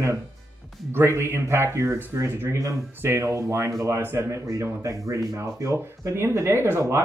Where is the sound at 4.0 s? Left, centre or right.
Right.